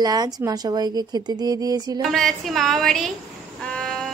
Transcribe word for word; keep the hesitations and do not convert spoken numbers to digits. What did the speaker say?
Lunch মা সবাইকে খেতে দিয়ে দিয়েছিল। আমরা যাচ্ছি মামা বাড়ি।